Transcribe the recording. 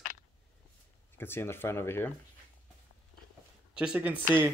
You can see in the front over here. Just so you can see